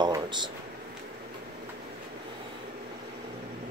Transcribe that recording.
Tolerance.